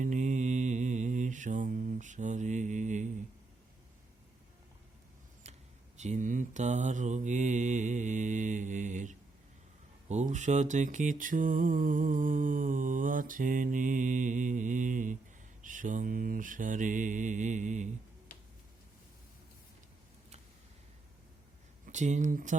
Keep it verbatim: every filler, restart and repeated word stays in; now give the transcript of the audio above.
নি সংসারে? চিন্তা রোগের ঔষধ কিছু আছে নি সংসারে? চিন্তা।